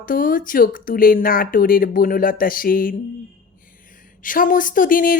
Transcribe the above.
চোখ তুলে নাটোরের বনলতা সেন। সমস্ত দিনের।